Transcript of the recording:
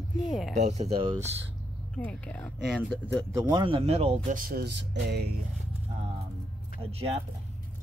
Yeah. Both of those. There you go. And the one in the middle, this is a Jap.